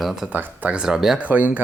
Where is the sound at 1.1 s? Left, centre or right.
Right.